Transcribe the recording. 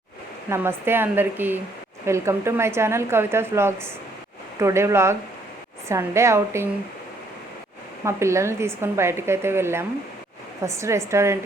నమస్తే అందరికీ, welcome to my channel Kavitha's vlogs. Today vlog Sunday outing. మా పిల్లల్ని తీసుకొని బయటకైతే వెళ్ళాం. First restaurant.